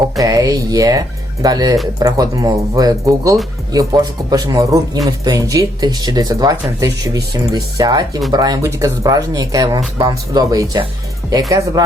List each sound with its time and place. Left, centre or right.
0.2 s speech: centre